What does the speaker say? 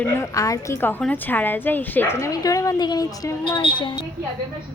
জন্য আর কি কখনো ছাড়া যায়, সেই জন্য আমি ডোরেমন দেখে নিচ্ছিলাম, মজা।